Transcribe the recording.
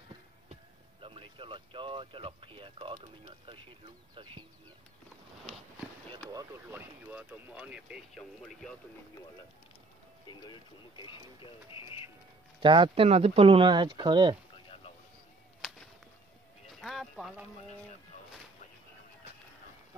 Lawv mam li coj los cob coj los qhia kom ob tug me nyuam txawj sib hlub txawj sib nyiam. Yog thaum ob tug hluas sib yuav tau muaj ob niaj peb xyoos muaj li ib ob tug me nyuam lawm, ces nkawd yuav tsum muaj kev sib ncawg sib swm. Cas tej no twb pawg lug no tsis khaws li.